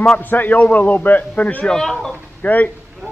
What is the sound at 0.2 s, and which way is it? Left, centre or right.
A man's voice, left.